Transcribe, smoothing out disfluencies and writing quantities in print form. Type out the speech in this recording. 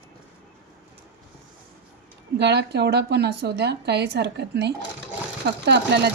गळा केवढा पण असू द्या, काहीच हरकत नाही, फक्त आपल्याला.